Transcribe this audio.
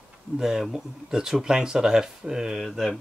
The two planks that I have, the